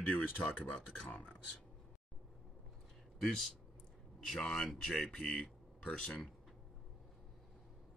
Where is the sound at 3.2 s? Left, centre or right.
Centre.